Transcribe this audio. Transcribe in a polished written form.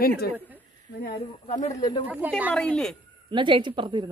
കുട്ടി മറിയില്ലേ? എന്നാ ചേച്ചി പുറത്തിരുന്നു.